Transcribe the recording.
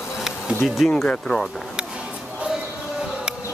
Didingai atrodo.